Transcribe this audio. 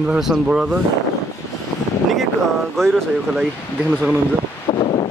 Brother, निकै गहिरो छ यो खोला, देख्न सक्नुहुन्छ।